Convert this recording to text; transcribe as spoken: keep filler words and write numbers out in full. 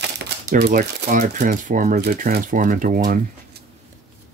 There was like five Transformers. They transform into one.